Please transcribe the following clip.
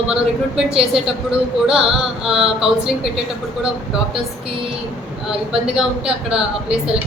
మనం రిక్రూట్మెంట్ చేసేటప్పుడు కూడా, కౌన్సిలింగ్ పెట్టేటప్పుడు కూడా డాక్టర్స్కి ఇబ్బందిగా ఉంటే అక్కడ ఆ ప్లేస్ సెలెక్ట్.